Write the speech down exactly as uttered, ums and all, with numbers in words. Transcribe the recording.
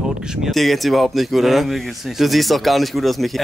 Haut geschmiert. Dir geht's überhaupt nicht gut, oder? Nee, mir geht's nicht so Du siehst doch gar nicht gut aus, Michi.